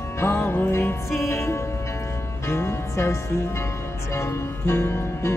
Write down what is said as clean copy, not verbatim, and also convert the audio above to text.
我會知你就是像天邊。